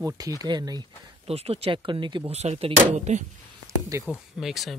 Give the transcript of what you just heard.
वो ठीक है या नहीं। दोस्तों चेक करने के बहुत सारे तरीके होते हैं। देखो मैं एक।